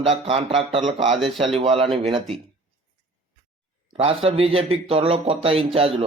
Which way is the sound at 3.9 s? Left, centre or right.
Right.